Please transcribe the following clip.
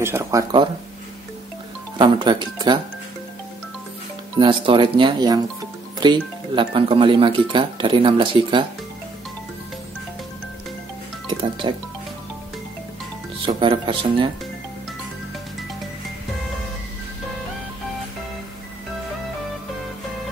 Processor quad-core, RAM 2 GB, nah storage-nya yang free 8,5 GB dari 16 GB. Kita cek software versionnya.